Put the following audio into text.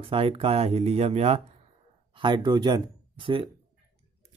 Oxide का या helium या हाइड्रोजन। इसे।